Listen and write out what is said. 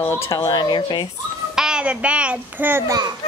Nutella on your face.